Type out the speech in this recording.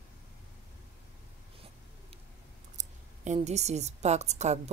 And this is packed cardboard.